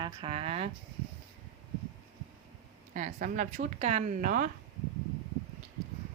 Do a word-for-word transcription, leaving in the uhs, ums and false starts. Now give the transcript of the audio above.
นะคะ อ่าสำหรับชุดกันเนาะ